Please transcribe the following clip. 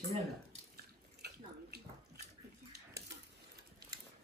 谁来着？老爷公，快嫁。